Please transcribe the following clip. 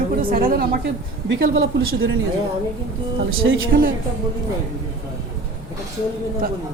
করে ছেড়ে দেন, আমাকে বিকেলবেলা পুলিশে ধরে নিয়ে যাবে। আমি কিন্তু তাহলে সেইখানে সেটা বলি নাই, এটা চলবে না বলি।